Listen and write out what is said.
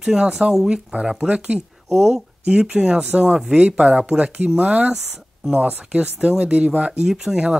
em relação a U e parar por aqui. Ou y em relação a V e parar por aqui, mas nossa questão é derivar y em relação